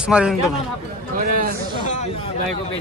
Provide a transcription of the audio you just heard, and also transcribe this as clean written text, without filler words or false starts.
मारेंगे। और भाई को।